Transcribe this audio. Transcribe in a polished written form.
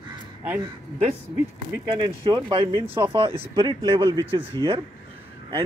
And this we can ensure by means of a spirit level which is here. And